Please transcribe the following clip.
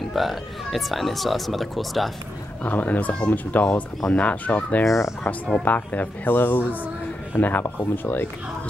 But it's fine, they still have some other cool stuff. And there's a whole bunch of dolls up on that shelf there. Across the whole back, they have pillows, and they have a whole bunch of like